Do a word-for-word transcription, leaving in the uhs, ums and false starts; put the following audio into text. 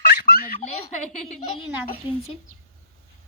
नडलंय by. लिहिली ना गं पेन्सिल.